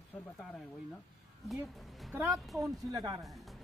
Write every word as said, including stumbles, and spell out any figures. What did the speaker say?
Sir बता रहे हैं वही ना, ये क्रॉप कौन सी लगा रहे हैं?